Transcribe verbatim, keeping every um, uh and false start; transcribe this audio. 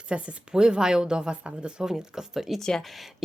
Sukcesy spływają do Was, a Wy dosłownie tylko stoicie.